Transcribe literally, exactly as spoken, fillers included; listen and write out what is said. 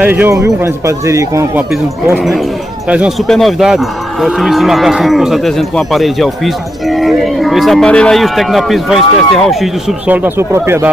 Região, viu? Em parceria com, com a Prisma Poços, né? Traz uma super novidade, que é o serviço de marcação de poço artesiano com aparelho geofísico. Com esse aparelho aí, os técnicos da Prisma fazem espécie de raio-x do subsolo da sua propriedade.